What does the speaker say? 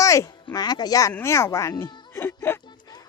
ยหมากะย่านแมวบ้านนี่